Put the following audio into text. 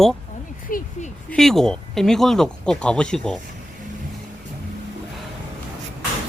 아니, 휘. 휘고, 해미굴도 꼭 가보시고.